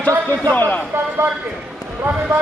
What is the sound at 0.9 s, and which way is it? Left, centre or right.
Speech, right.